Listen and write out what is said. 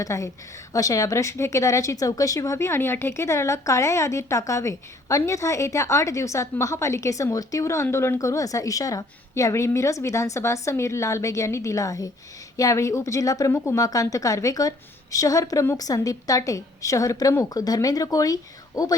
आहेत. अशा या भ्रष्ट ठेकेदाराची चौकशी व्हावी आणि या ठेकेदाराला काळ्या यादीत टाकावे, अन्यथा येत्या 8 दिवसात महापालिकेसमोर तीव्र आंदोलन करू, असा इशारा यावेळी मिरज विधानसभा समीर लालबेग यांनी दिला आहे. यावेळी उपजिल्हा प्रमुख उमाकांत कार्वेकर, शहर प्रमुख संदीप ताटे, शहर प्रमुख धर्मेंद्र कोळी, उप.